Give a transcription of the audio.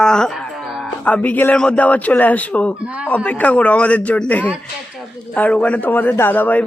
আর বিকেলের মধ্যে আবার চলে আসবো, অপেক্ষা করো আমাদের জন্যে। আর ওখানে তোমাদের দাদাভাই।